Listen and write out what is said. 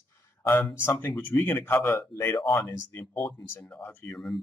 Something which we're going to cover later on is the importance, and hopefully you remember.